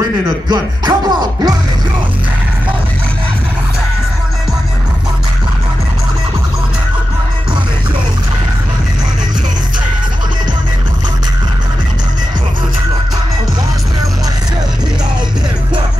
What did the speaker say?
Bringing a gun. Come on. Run it, go. Run it, go. Run it, go. Fuck this luck. A wise man once said, we all dead. Fuck.